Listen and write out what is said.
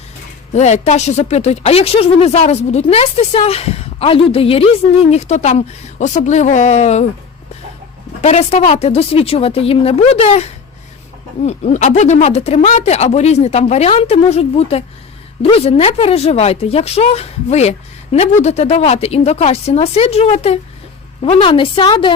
Та, що запитують, а якщо ж вони зараз будуть нестися, а люди є різні, ніхто там особливо переставати досвідчувати їм не буде, або нема де тримати, або різні там варіанти можуть бути. Друзі, не переживайте, якщо ви не будете давати індокачці насиджувати, вона не сяде.